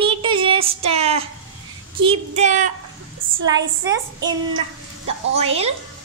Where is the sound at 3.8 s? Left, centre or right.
Centre.